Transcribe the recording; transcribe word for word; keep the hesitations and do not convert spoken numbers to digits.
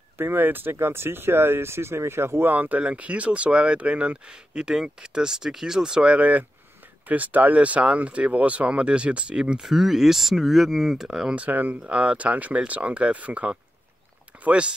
Bin mir jetzt nicht ganz sicher, es ist nämlich ein hoher Anteil an Kieselsäure drinnen. Ich denke, dass die Kieselsäure Kristalle sind, die was, wenn wir das jetzt eben viel essen würden, unseren äh, Zahnschmelz angreifen kann. Falls